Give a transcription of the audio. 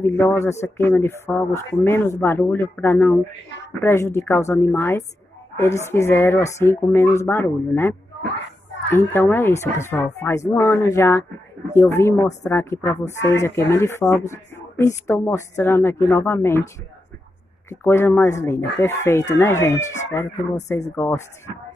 Maravilhosa essa queima de fogos, com menos barulho para não prejudicar os animais. Eles fizeram assim com menos barulho, né? Então é isso, pessoal. Faz um ano já que eu vim mostrar aqui para vocês a queima de fogos e estou mostrando aqui novamente. Que coisa mais linda, perfeito, né, gente? Espero que vocês gostem.